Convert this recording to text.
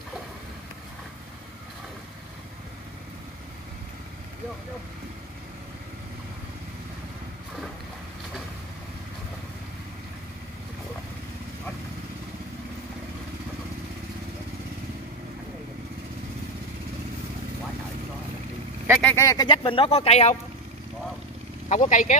Cái vách bên đó có cây không? Không có cây kéo.